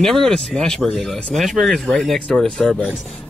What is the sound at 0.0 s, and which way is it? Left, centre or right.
Speech, centre.